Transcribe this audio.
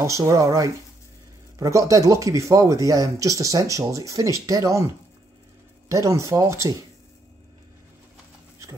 So we're all right. But I got dead lucky before with the Just Essentials. It finished dead on. Dead on 40. Just got